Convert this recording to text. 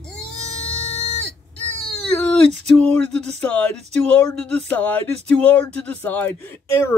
It's too hard to decide. It's too hard to decide. It's too hard to decide. Error.